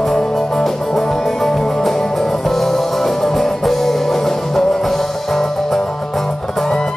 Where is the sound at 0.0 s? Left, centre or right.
Centre.